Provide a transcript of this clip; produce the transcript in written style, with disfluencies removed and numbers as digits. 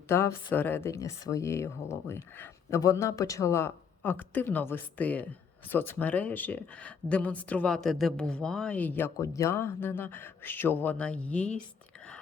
Та всередині своєї голови. Вона почала активно вести соцмережі, демонструвати, де буває, як одягнена, що вона їсть.